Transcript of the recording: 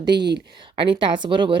देईल आणि त्याचबरोबर.